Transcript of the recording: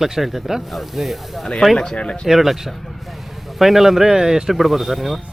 ಲಕ್ಷ ಹೇಳ್ತಿದ್ರಾ? ಹೌದು. ಅಲ್ಲ, 2 ಲಕ್ಷ, 2 ಲಕ್ಷ. 2 ಲಕ್ಷ. ಫೈನಲ್ ಅಂದರೆ ಎಷ್ಟಕ್ಕೆ ಬಿಡ್ಬೋದು ಸರ್ ನೀವು?